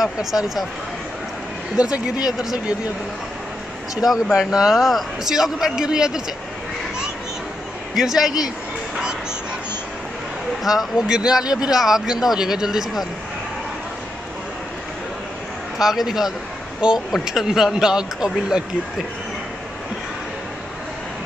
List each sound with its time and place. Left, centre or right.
0.0 s a man's voice: centre
1.8 s speech: centre
3.9 s a man's voice: centre
7.9 s a man's voice: centre
10.6 s speech: centre
11.1 s a man's voice: centre
15.8 s a man's voice: centre